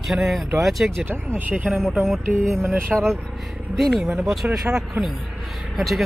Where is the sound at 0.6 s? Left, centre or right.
Centre.